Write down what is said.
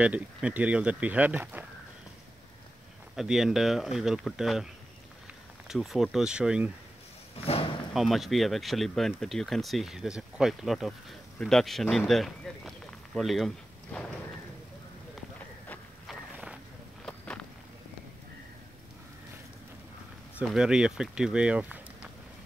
Material that we had. At the end, I will put two photos showing how much we have actually burnt, but you can see there's a quite a lot of reduction in the volume. It's a very effective way of